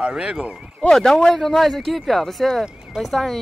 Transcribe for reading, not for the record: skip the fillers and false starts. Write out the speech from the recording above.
Arrego. Ô, dá um oi pra nós aqui, Pia. Você vai estar em